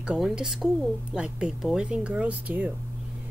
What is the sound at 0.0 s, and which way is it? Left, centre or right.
Speech, centre.